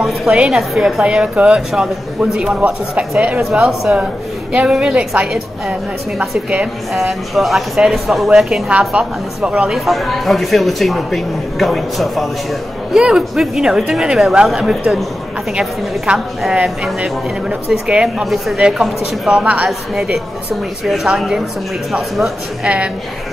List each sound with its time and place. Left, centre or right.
0.5 s a woman's voice: centre
1.0 s a man's voice: centre
6.9 s a woman's voice: centre
16.1 s a man's voice: centre
16.6 s a woman's voice: centre
18.2 s a woman's voice: centre
19.4 s speech: right
20.8 s a woman's voice: centre